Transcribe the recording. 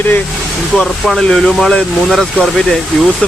എനിക്ക് ഉറപ്പാണ് Lulu mall 3.5 square feet use.